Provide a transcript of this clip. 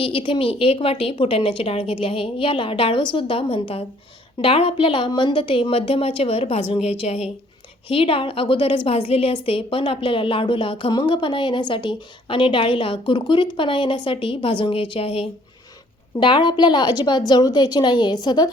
इथे मी एक वाटी फुटाण्याची डाळ घेतली आहे. याला डाळवंसुद्धा म्हणतात. डाळ आपल्याला मंद ते मध्यम आचेवर भाजून घ्यायची आहे. ही डाळ अगोदरच भाजलेली असते, पण आपल्याला लाडूला खमंगपणा येण्यासाठी आणि डाळीला कुरकुरीतपणा येण्यासाठी भाजून घ्यायची आहे. डाळ आपल्याला अजिबात जळू द्यायची नाही आहे. सतत.